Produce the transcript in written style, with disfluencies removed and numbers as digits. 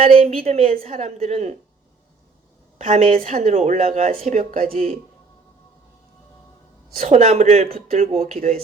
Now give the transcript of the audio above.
믿음의 사람들은 밤에 산으로 올라가 새벽까지 소나무를 붙들고 기도했습니다.